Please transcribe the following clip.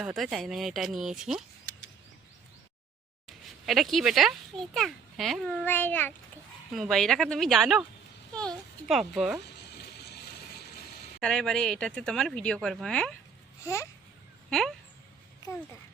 হতো, তাই জন্য এটা নিয়েছি। এটা কি বেটা? এটা। হ্যাঁ। মোবাইল রাখতে। মোবাইল রাখা তুমি জানো? হ্যাঁ। বাবা, তাহলে এবারে এটাতে তোমার ভিডিও করবো। হ্যাঁ। হ্যাঁ। হ্যাঁ। কোনটা?